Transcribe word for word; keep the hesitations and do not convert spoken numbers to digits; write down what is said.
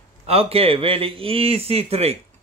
Okay, very easy trick.